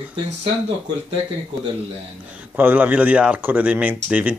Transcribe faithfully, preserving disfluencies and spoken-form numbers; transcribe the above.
Ripensando a quel tecnico dell'Enel. Quello della villa di Arcore dei, men- dei.